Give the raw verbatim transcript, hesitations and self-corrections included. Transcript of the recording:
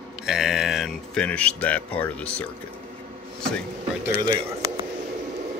And finish that part of the circuit. See, right there they are.